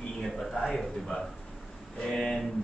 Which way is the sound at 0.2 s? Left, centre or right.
Centre.